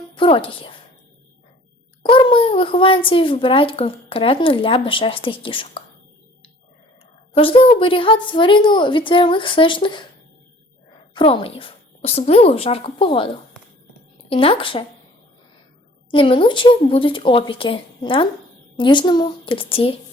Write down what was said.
Протягів. Корми вихованців вибирають конкретно для безшерстих кішок. Важливо оберігати тварину від прямих сонячних променів, особливо в жарку погоду. Інакше неминучі будуть опіки на ніжному тільці.